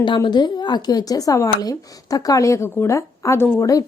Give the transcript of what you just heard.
രണ്ടാമത് ആക്കി വെച്ച സവാളയും തക്കാളിയൊക്കെ കൂടെ അതും കൂടെ.